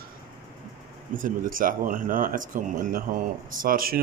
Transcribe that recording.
مثل ما تلاحظون هنا عندكم انه صار شنو.